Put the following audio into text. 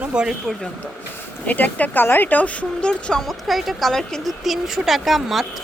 Body পর্যন্ত। এটা একটা কালার, এটাও সুন্দর চমৎকার এটা কালার কিন্তু 300 টাকা মাত্র।